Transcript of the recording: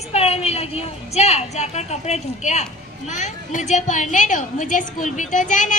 पढ़ाई में लगी हो, जा जाकर कपड़े धो के आ। माँ, मुझे पढ़ने दो, मुझे स्कूल भी तो जाना।